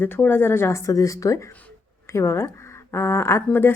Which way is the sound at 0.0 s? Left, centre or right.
Left.